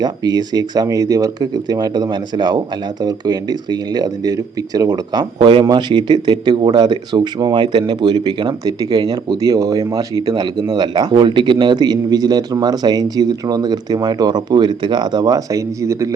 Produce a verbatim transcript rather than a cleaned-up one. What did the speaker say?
P S C exam എഴുതിയവർക്ക് കൃത്യമായിട്ടത് മനസ്സിലാവും. അല്ലാത്തവർക്ക് വേണ്ടി സ്ക്രീനിൽ അതിന്റെ ഒരു പിക്ചർ കൊടുക്കാം. O M R sheet തെറ്റ് കൂടാതെ സൂക്ഷ്മമായി തന്നെ പൂരിപ്പിക്കണം. തെറ്റിക്കഴിഞ്ഞാൽ പുതിയ O M R sheet നൽകുന്നതല്ല. Whole ടിക്കറ്റിനകത്ത് ഇൻവിജിലേറ്റർമാർ sign ചെയ്തിട്ടുണ്ടോ എന്ന് കൃത്യമായിട്ട് ഉറപ്പ് വരുത്തുക. അഥവാ സൈൻ ചെയ്തിട്ടില്ല.